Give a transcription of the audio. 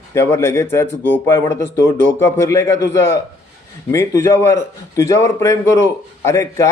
त्यावर लगेचच गोपाळ म्हणत असतो, डोकं फिरलंय का तुझं? मी तुझ्यावर प्रेम करू? अरे काय?